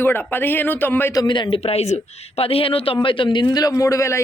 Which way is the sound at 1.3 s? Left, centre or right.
Left.